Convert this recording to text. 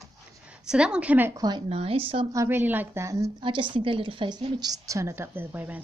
So that one came out quite nice. I really like that, and I just think their little face, let me just turn it up the other way around.